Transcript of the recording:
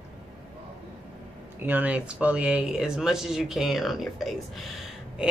You want to exfoliate as much as you can on your face.